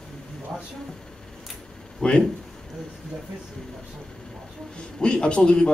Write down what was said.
Vibration. Oui. Ce qu'il a fait, c'est l'absence de vibration. Oui, absence de vibration.